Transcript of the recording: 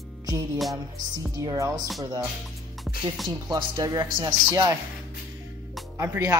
JDM CDRLs for the 15 plus WRX and STI. I'm pretty happy.